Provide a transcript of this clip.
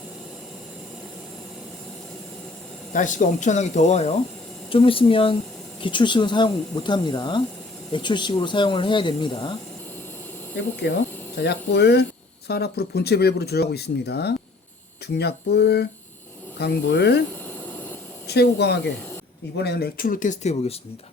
날씨가 엄청나게 더워요. 좀 있으면 기출식은 사용 못합니다. 액출식으로 사용을 해야 됩니다. 해볼게요. 자, 약불, 사라프로 본체 밸브로 조절하고 있습니다. 중약불, 강불, 최고 강하게. 이번에는 액출로 테스트 해보겠습니다.